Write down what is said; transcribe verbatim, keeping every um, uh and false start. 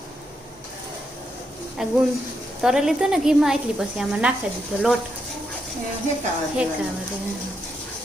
આ ગુંદ તરે લીધો ને ઘીમાં, એટલી પછી આમાં નાખી દીધો લોટ. હેકાવા. હેકાવા.